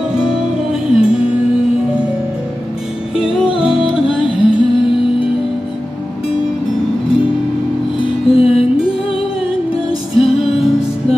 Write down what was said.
All I have, you all I have. And now when the stars.